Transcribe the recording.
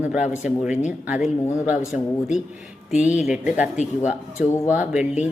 പ്രാവശ്യം ഉഴിഞ്ഞ് അതിൽ 3 പ്രാവശ്യം ഊതി തീയിലിട്ട് കത്തിക്കുക. ചൊവ്വ, വെള്ളി,